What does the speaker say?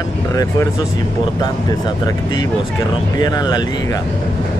Refuerzos importantes, atractivos, que rompieran la liga.